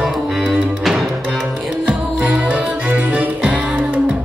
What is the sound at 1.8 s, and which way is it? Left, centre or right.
Music, centre.